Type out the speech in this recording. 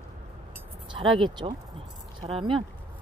자라겠죠. 네, 자라면.